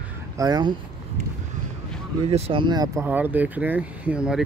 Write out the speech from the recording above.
आया हूँ। ये जो सामने आप पहाड़ देख रहे हैं, ये हमारी।